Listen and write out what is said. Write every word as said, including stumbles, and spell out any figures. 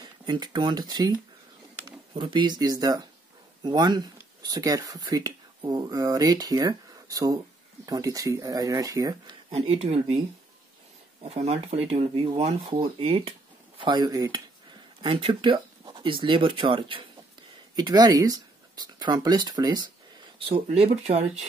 Into twenty-three rupees is the one square feet uh, rate here. So twenty-three I, I write here, and it will be, if I multiply, it will be one four eight five eight, and fifty is labor charge. It varies from place to place. So labor charge.